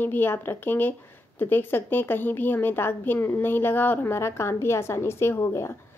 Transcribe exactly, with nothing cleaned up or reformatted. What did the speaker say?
भी आप रखेंगे तो देख सकते हैं कहीं भी हमें दाग भी नहीं लगा और हमारा काम भी आसानी से हो गया।